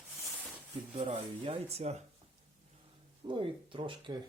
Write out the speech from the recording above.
Підбираю яйця. Ну і трошки.